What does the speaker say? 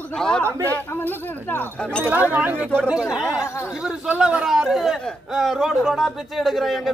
தம்பி, இவரு சொல்ல வராரு, ரோடு ரோடா பிச்சை எடுக்கிற எங்க.